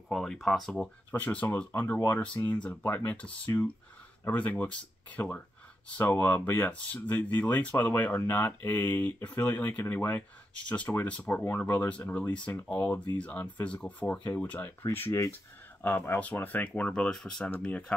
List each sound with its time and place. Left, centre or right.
0.1 s speech: centre
1.1 s speech: centre
17.6 s speech: centre